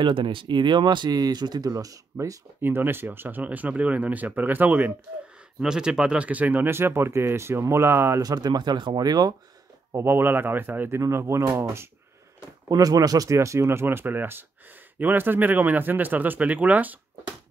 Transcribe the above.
Lo tenéis, idiomas y subtítulos, ¿veis? Indonesia, o sea, es una película de Indonesia, pero que está muy bien. No os eche para atrás que sea Indonesia, porque si os mola los artes marciales, como digo, os va a volar la cabeza, ¿eh? Tiene unos buenos hostias y unas buenas peleas. Y bueno, esta es mi recomendación de estas dos películas.